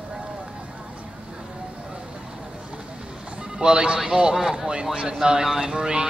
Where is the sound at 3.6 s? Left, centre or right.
Right.